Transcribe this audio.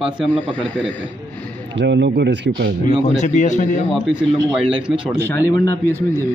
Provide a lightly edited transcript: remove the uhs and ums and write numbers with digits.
पास से हम लोग पकड़ते रहते हैं। जब उन लोगों को रेस्क्यू कर उन लोगों को कौन से PS में दिया? वापस इन लोगों को वाइल्ड लाइफ में छोड़ देते हैं। शालीबंडा PS में दिया।